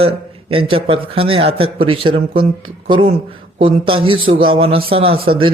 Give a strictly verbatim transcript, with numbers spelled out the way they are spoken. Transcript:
यांच्या पथकाने अथक परिश्रम करून कोणताही सुगावा नसताना सदरील.